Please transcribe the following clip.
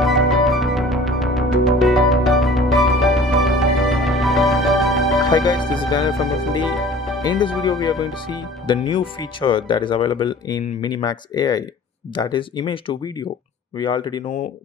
Hi guys, this is Daniel from FND. In this video, we are going to see the new feature that is available in MiniMax AI, that is image to video. We already know